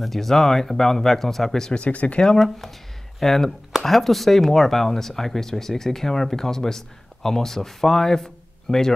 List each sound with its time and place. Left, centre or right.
0.0 s speech: centre
1.7 s speech: left
2.3 s speech: centre